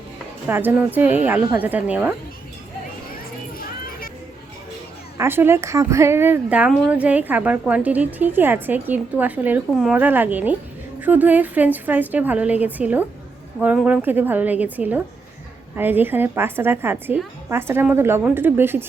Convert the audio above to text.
তার জন্য হচ্ছে এই আলু ভাজাটা নেওয়া। আসলে খাবারের দাম অনুযায়ী খাবার কোয়ান্টিটি ঠিকই আছে, কিন্তু আসলে এরকম মজা লাগেনি। শুধু এই ফ্রেঞ্চ ফ্রাইসটাই ভালো লেগেছিলো, গরম গরম খেতে ভালো লেগেছিলো। আর এই যেখানে পাস্তাটা খাচ্ছি, পাস্তাটার মধ্যে লবণটা একটু বেশি।